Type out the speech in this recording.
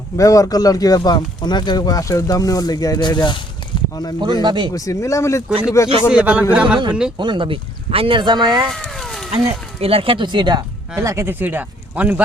ব্যবহার করলে আর কি পাম, ওনাকে আসে দাম নেওয়ার লেগে এটা এটা। শুনুন ভাবি। কইছি মিলামিলি খুব একটা করলে শুনুন ভাবি, আন্যার জামায়া আন্যা এলার খেত হচ্ছে এটা, এলার খেত হচ্ছে এটা। অন।